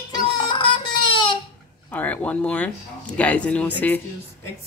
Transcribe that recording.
Mommy. All right, one more. Guys, you know, say.